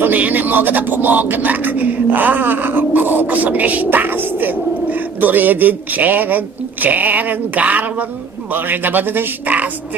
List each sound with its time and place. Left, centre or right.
0.0 s speech: right